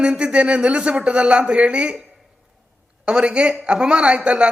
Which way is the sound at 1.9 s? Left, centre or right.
Centre.